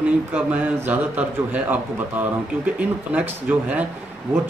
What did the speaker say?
का मैं ज़्यादातर जो है आपको बता रहा हूँ, क्योंकि इनफिनिक्स जो है वो।